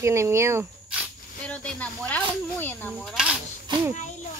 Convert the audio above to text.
Tiene miedo. Pero de enamorado es muy enamorado.